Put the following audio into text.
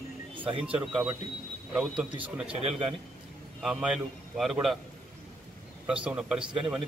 సహించరు. కాబట్టి ప్రభుత్వం తీసుకున్న చర్యలు కానీ, ఆ అమ్మాయిలు వారు కూడా ప్రస్తుతం ఉన్న పరిస్థితి కానీ ఇవన్నీ.